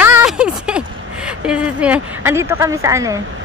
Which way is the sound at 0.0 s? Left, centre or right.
Centre.